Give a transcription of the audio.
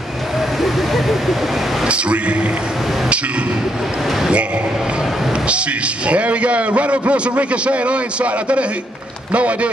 3, 2, 1, ceasefire. There we go. Round of applause for Ricochet and Ironside. I don't know who, no idea.